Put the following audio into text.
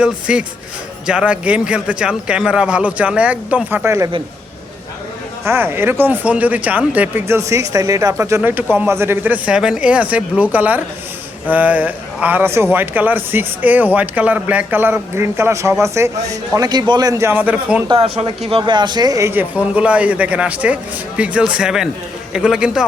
6, যারা গেম খেলতে চান, ক্যামেরা ভালো চান, একদম ফাটায় লেভেল, হ্যাঁ, এরকম ফোন যদি চান যে পিক্সেল 6, তাহলে এটা আপনার জন্য একটু কম বাজেটের ভিতরে। 7a আছে ব্লু কালার, আর আছে white colour, 6a white colour, black colour, green colour সব আছে। অনেকেই বলেন যে আমাদের ফোনটা আসলে কিভাবে আসে। এই যে ফোনগুলো, এই যে দেখেন আসছে পিক্সেল 7, এগুলো কিন্তু।